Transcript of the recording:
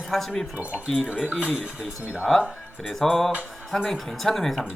41%, 업계 1위 이렇게 되어 있습니다. 그래서 상당히 괜찮은 회사입니다.